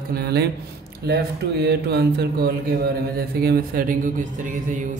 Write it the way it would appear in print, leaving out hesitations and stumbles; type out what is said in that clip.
करने वाले हैं left to ear to answer call के बारे में, जैसे कि हम इस सेटिंग को किस तरीके से यूज़।